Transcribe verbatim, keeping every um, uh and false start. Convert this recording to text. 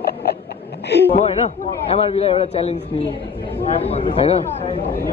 म होइन एमआरबीलाई एउटा च्यालेन्ज दिएँ होइन।